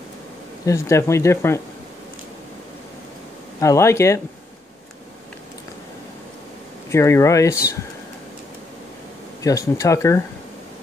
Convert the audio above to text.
This is definitely different. I like it. Jerry Rice. Justin Tucker.